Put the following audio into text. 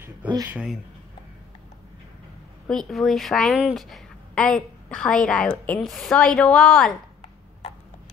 Bad train. We found a hideout inside a wall.